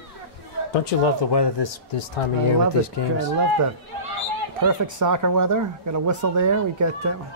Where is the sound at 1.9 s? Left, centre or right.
Left.